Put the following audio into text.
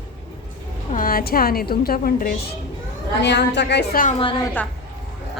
हा, छान आहे तुमचा पण ड्रेस. आणि आमचा काय सामान होता.